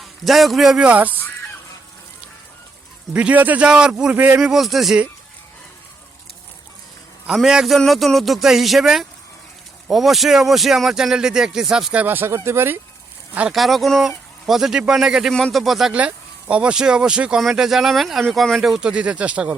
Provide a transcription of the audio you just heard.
যাই হোক প্রিয় ভিউয়ার্স, ভিডিওতে যাওয়ার পূর্বে আমি বলতেছি, আমি একজন নতুন উদ্যোক্তা হিসেবে অবশ্যই অবশ্যই আমার চ্যানেলটিতে একটি সাবস্ক্রাইব আশা করতে পারি। আর কারো কোনো পজিটিভ বা নেগেটিভ মন্তব্য থাকলে অবশ্যই অবশ্যই কমেন্টে জানাবেন, আমি কমেন্টে উত্তর দিতে চেষ্টা করব।